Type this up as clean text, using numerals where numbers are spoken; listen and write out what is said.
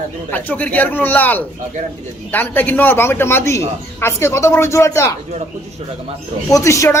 আর চোখের গিয়ারগুলো লাল। গ্যারান্টি দিয়ে দিব। ডানটা কি নর, বামেরটা মাদি। আজকে কত বড় জোড়াটা? এই জোড়াটা 2500 টাকা মাত্র। 2500।